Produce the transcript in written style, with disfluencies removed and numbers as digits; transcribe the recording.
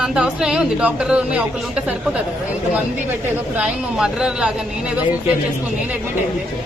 అంత అవసరం ఏముంది? డాక్టర్ ఒకళ్ళు ఉంటే సరిపోతుంది. ఎంతమంది పెట్టి ఏదో క్రైమ్ మర్డరర్ లాగా నేనేదో సూసైడ్ చేసుకుని నేను అడ్మిట్ అయితే.